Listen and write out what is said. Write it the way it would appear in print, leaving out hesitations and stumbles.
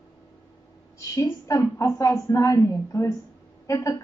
В чистом осознании, то есть это.